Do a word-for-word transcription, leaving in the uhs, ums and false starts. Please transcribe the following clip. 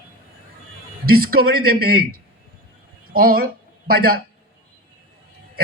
Discovery they made or by the.